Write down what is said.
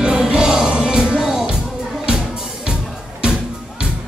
No more, no more.